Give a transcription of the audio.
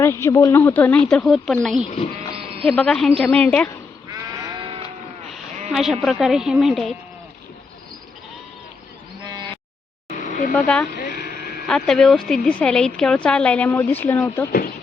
बोलणं होतं, नाही तर होत पण नाही. हे बघा ह्यांच्या मेंढ्या, अशा प्रकारे हे मेंढ्या आहेत. हे बघा, आता व्यवस्थित दिसायला, इतक्या वेळ चालायल्यामुळे दिसलं नव्हतं.